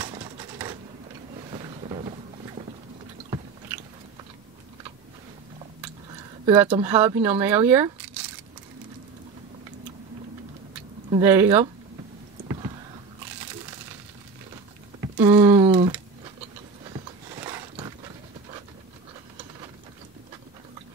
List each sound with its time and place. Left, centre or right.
0.0 s typewriter: centre
1.5 s boat: centre
3.3 s chewing: centre
6.4 s speech: centre
11.1 s speech: centre
12.4 s power windows: centre
15.0 s a sound: centre
16.9 s pant: centre